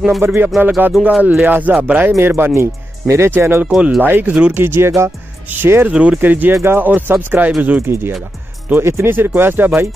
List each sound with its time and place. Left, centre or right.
0.2 s speech: right
2.1 s speech: right
3.6 s speech: centre
4.0 s speech: right
4.3 s speech: centre
4.6 s speech: right
5.9 s speech: centre
6.5 s speech: right
7.8 s speech: right